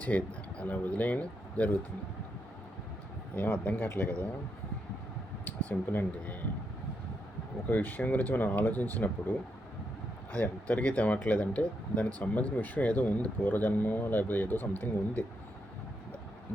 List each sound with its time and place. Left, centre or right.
0.0 s speech: left
3.3 s speech: left
5.5 s speech: left
7.7 s speech: left
10.3 s speech: left